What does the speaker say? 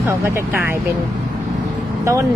เขาก็จะกลายเป็น ต้น